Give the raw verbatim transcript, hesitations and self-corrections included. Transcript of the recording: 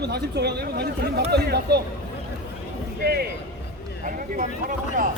사십 초 형, 일 분 사십 초. 힘 다 써, 힘 다 써. 걸어보자.